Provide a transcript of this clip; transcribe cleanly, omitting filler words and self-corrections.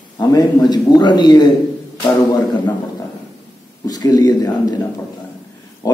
हमें मजबूरन ये कारोबार करना पड़ता है, उसके लिए ध्यान देना पड़ता है।